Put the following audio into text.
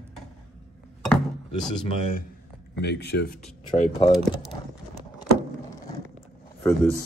This is my makeshift tripod for this